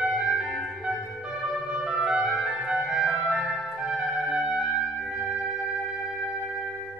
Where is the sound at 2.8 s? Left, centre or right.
Centre.